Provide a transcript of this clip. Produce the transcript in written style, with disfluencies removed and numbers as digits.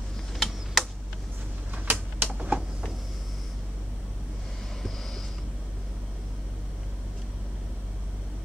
(no speech)